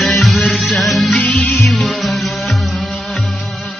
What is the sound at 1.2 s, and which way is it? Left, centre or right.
Music, left.